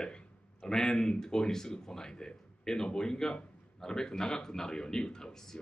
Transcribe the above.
アメンってこういうふうにすぐ来ないで、エの母音がなるべく長くなるように歌う必要。